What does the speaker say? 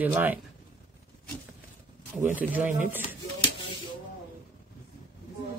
The line. I'm going to join it.